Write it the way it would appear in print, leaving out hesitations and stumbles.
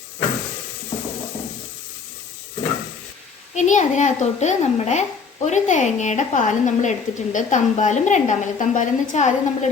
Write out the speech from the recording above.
ഇനി അതിനകത്തോട്ട് നമ്മുടെ ഒരു തേങ്ങയുടെ പാല് നമ്മൾ എടുത്തിട്ടുണ്ട്. തമ്പാലും രണ്ടാം പാലും. തമ്പാലെന്ന് വെച്ചാൽ ആദ്യം നമ്മൾ